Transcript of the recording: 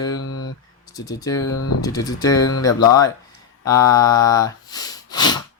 งจึงจึงจึงจึงจึงจึงเรียบร้อย